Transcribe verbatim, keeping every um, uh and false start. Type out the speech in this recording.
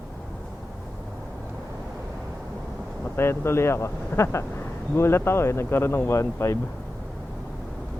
Matayan tuloy ako. Gulat ako eh, nagkaroon ng one five.